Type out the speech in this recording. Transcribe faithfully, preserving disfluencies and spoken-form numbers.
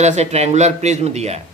तरह से triangular prism दिया है।